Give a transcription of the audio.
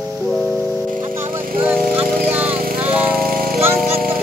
Ang tawag doon, ano yan? Plant.